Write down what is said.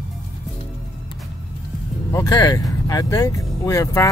Okay, I think we have found.